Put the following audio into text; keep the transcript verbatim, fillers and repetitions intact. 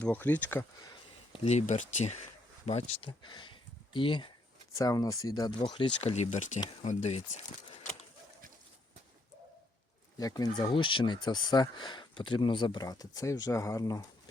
Двохрічка Ліберті. Бачите? І це у нас йде двохрічка Ліберті. От дивіться. Як він загущений, це все потрібно забрати. Цей вже гарно.